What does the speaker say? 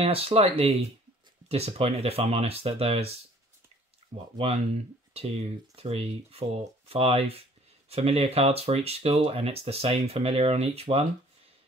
I'm slightly disappointed, if I'm honest, that there's, what, 1, 2, 3, 4, 5 familiar cards for each school, and it's the same familiar on each one.